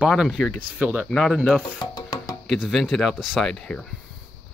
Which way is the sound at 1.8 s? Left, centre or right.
Left.